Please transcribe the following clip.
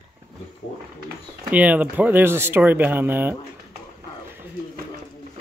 The port police. Yeah, the port. There's a story behind that.